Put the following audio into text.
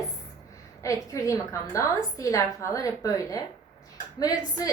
Evet, Kürdi makamda si'ler fa'lar hep böyle. Melodisi.